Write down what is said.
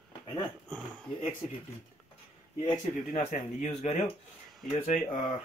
होइन। यो XC15, यो XC15 अस्ति हामीले युज गऱ्यौँ। यो चाहिँ।